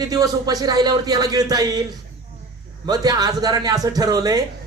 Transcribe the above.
दिवस उपाशी राहिल्यावरती याला गिळता येईल? मग त्या आजगाराने असं ठरवलंय.